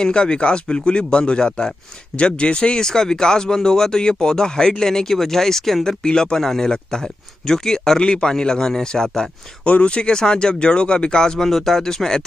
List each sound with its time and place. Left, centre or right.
0.0 s a man's voice: left
5.9 s a man's voice: centre
9.7 s speech: left
11.4 s a man's voice: centre